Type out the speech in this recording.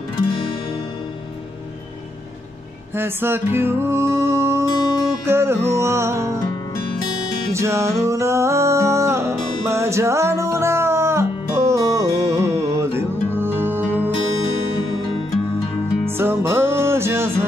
ऐसा क्यों कर हुआ, जानू ना मैं जानू ना, ओ दिल संभल जा।